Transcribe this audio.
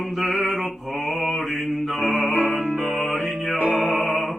마음대로 버린단 말이냐.